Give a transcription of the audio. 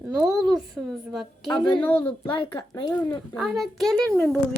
Ne olursunuz bak gelir. Abone olup like atmayı unutmayın. Ahmet, gelir mi bu?